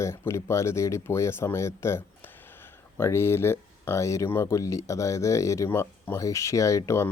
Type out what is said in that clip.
പുലിപ്പാൽ തേടിപ്പോയ സമയത്ത് വഴിയിൽ ആ എരുമ കൊല്ലി, അതായത് എരുമ മഹിഷിയായിട്ട് വന്ന.